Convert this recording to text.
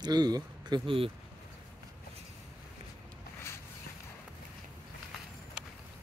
Ooh, kuhu.